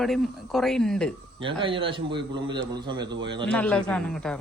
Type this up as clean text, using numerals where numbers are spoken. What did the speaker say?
അവിടെയും കുറെ ഉണ്ട്. ഞാൻ കഴിഞ്ഞ പ്രാവശ്യം പോയപ്പോഴും ഇതേപോലെ സമയത്ത് പോയാൽ നല്ല സാധനം കിട്ടാറുണ്ട്.